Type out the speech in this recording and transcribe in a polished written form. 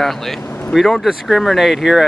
We don't discriminate here